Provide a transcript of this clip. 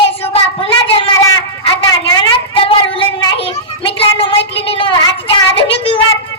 शिवबा पुन्हा जन्माला, आता ज्ञानात तलवार उरली नाही. मित्रांनो, मैत्रिणींनो, आजच्या आधुनिक युगात.